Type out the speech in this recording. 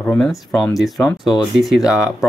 Performance from this ROM. So this is a